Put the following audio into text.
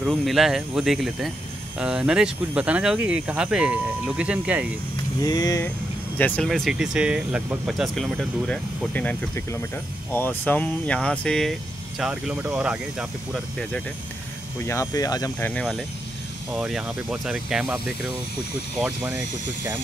Room मिला है वो देख लेते हैं। नरेश, कुछ बताना चाहोगे ये कहाँ पे है, लोकेशन क्या है ये? ये जैसलमेर सिटी से लगभग 50 किलोमीटर दूर है, 49-50 किलोमीटर। और सम यहाँ से 4 किलोमीटर और आगे जहाँ पे पूरा डेजर्ट है। तो यहाँ पे आज हम ठहरने वाले। और यहाँ पे बहुत सारे कैंप आप देख रहे हो, कुछ कुछ कॉट्स बने, कुछ कुछ कैंप।